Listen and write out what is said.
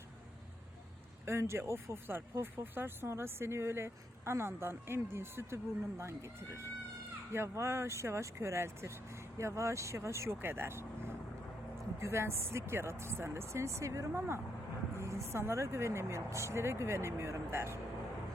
Önce of oflar, pof poflar, sonra seni öyle anandan emdiğin sütü burnundan getirir. Yavaş yavaş köreltir. Yavaş yavaş yok eder. Güvensizlik yaratır sende. Seni seviyorum ama insanlara güvenemiyorum, kişilere güvenemiyorum der.